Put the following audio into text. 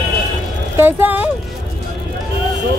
कैसा है?